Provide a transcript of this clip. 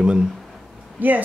Yes.